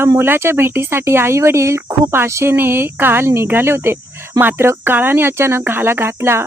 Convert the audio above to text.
मुलाच्या भेटीसाठी आई वडील खूप आशेने काल निघाले होते, मात्र काळाने अचानक घाला घातला.